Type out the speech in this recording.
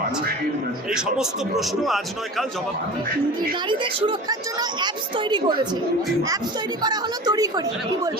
আছে? এই সমস্ত প্রশ্ন আজ নয় কাল জবাব দিতে। নারীদের সুরক্ষার জন্য অ্যাপস তৈরি করেছে, অ্যাপস তৈরি করা হলো তড়িঘড়ি, কি বলবেন?